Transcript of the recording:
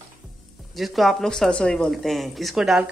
जिसको आप लोग सरसों ही बोलते हैं। इसको डाल।